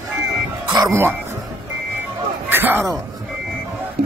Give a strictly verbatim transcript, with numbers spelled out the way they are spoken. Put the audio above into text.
Karma. Karma.